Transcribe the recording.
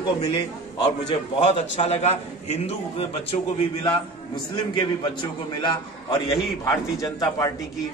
को मिले और मुझे बहुत अच्छा लगा। हिंदू के बच्चों को भी मिला, मुस्लिम के भी बच्चों को मिला और यही भारतीय जनता पार्टी की।